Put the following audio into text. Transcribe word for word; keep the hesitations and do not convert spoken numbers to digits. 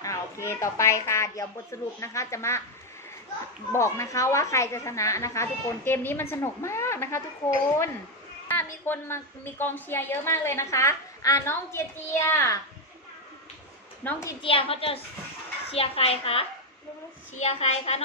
อ่าโอเคต่อไปค่ะ เดี๋ยวบทสรุปนะคะจะมา บอกนะคะว่าใครจะชนะนะคะ ทุกคนเกมนี้มันสนุกมากนะคะ ทุกคน มีคนมามีกองเชียร์เยอะมากเลยนะคะ อ่าน้องเจียเจีย น้องเจียเจียเขาจะ เชียร์ใครคะ เชียร์ใครคะ